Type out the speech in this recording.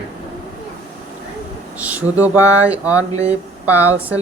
শুধু ভাই অনলি পালসেল।